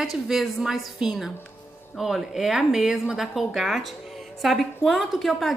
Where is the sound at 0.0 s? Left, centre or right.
Centre.